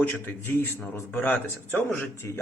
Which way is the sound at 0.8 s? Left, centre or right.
Left.